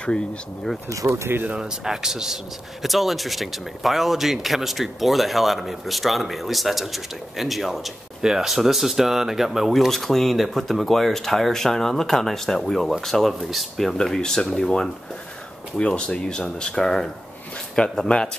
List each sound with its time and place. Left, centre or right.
0.0 s speech: centre
0.8 s speech: right
1.5 s speech: centre
13.9 s speech: centre